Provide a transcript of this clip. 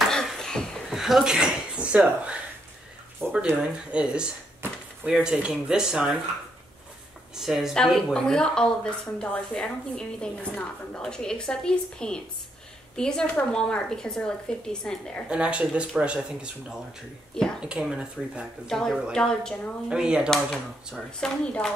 Okay, so what we're doing is we are taking this sign. It says beware. We got all of this from Dollar Tree. I don't think anything is not from Dollar Tree except these paints. These are from Walmart because they're like 50 cents there. And actually this brush I think is from Dollar Tree. Yeah. It came in a 3-pack. Dollar General. I mean, yeah, Dollar General. Sorry. So many dollars.